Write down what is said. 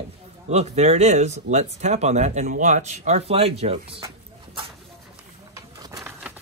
Look, there it is. Let's tap on that and watch our flag jokes.